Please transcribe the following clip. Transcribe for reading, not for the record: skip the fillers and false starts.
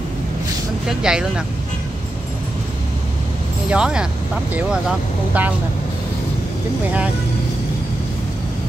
Bánh chấn dày luôn nè. Nghe gió nha, 8 triệu rồi con, con ta luôn nè. 912.